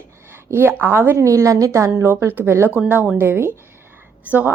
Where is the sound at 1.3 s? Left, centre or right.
Right.